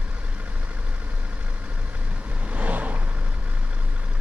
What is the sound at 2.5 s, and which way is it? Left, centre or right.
Vehicle, right.